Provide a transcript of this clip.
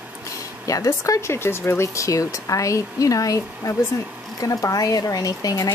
Yeah, this cartridge is really cute. I wasn't gonna buy it or anything, and I